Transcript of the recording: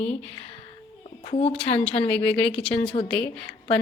खूप छान छान वेगवेगळे किचन्स होते, पण.